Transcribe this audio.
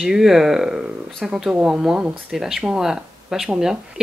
J'ai eu 50 € en moins, donc c'était vachement, vachement bien.